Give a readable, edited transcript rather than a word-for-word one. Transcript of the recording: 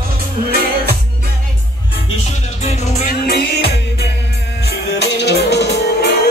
You should have been with me, baby. Should have been.